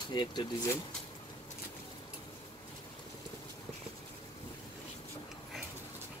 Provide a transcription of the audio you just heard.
এই একটা ডিজাইন।